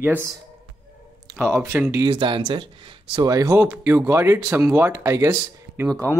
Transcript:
Yes, option D is the answer. So I hope you got it somewhat, I guess. ನಿಮ್ಮ common.